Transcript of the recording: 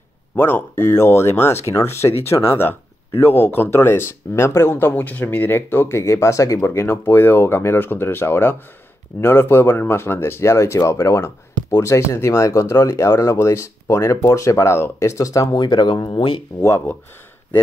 Bueno, lo demás, que no os he dicho nada. Luego, controles. Me han preguntado muchos en mi directo que qué pasa, que por qué no puedo cambiar los controles ahora. No los puedo poner más grandes, ya lo he chivado, pero bueno. Pulsáis encima del control y ahora lo podéis poner por separado. Esto está muy, pero que muy guapo.